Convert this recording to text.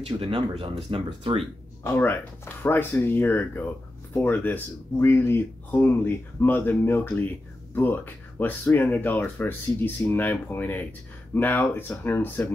You the numbers on this number 3. All right, price a year ago for this really homely Mother Milkly book was $300 for a CGC 9.8. Now it's $170.